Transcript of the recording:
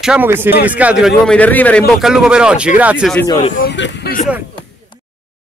Facciamo che si riscaldino gli uomini del River, in bocca al lupo per oggi, grazie signori.